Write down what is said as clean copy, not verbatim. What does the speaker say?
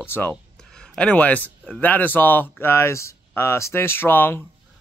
So anyways, that is all, guys. Stay strong.